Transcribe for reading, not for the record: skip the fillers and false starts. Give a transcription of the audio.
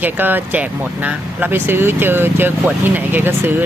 แกก็แจกหมดนะ เราไปซื้อเจอขวดที่ไหนแกก็ซื้อ